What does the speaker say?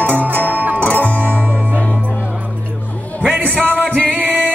Wenn ich Sommer.